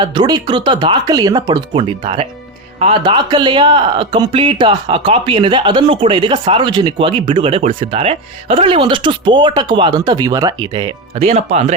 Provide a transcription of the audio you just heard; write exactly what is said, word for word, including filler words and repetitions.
ದೃಢೀಕೃತ ದಾಖಲೆಯನ್ನು ಪಡೆದುಕೊಂಡಿದ್ದಾರೆ. ಆ ದಾಖಲೆಯ ಕಂಪ್ಲೀಟ್ ಕಾಪಿ ಏನಿದೆ, ಅದನ್ನು ಕೂಡ ಇದೀಗ ಸಾರ್ವಜನಿಕವಾಗಿ ಬಿಡುಗಡೆಗೊಳಿಸಿದ್ದಾರೆ. ಅದರಲ್ಲಿ ಒಂದಷ್ಟು ಸ್ಫೋಟಕವಾದಂಥ ವಿವರ ಇದೆ. ಅದೇನಪ್ಪಾ ಅಂದ್ರೆ.